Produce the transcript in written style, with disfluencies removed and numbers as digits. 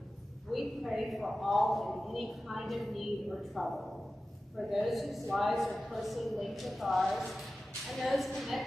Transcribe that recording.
We pray for all in any kind of need or trouble, for those whose lives are closely linked with ours, and those connected.